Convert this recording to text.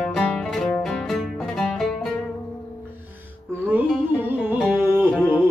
Ruhum.